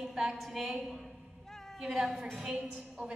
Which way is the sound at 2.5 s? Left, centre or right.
Centre.